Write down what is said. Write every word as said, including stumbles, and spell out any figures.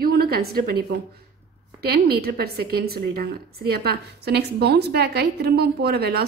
யூன்னு கன்சிடர் பண்ணிப்போம். Ten metre per second சொல்லிட்டாங்க, சரியாப்பா? So next bounce back ஆகி திரும்பவும் போகிற வெலாசிட்டி.